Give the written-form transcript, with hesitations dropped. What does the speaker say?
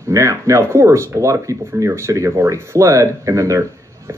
Now. Now, of course, a lot of people from New York City have already fled, and then if